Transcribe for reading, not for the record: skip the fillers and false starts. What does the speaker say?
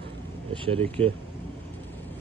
الشركة.